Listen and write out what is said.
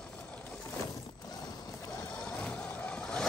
(no speech)